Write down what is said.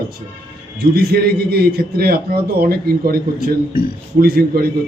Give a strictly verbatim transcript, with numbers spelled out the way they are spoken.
Judiciary কি এই ক্ষেত্রে আপনারা তো অনেক ইনকোয়ারি করছেন, পুলিশ ইনকোয়ারি করছেন।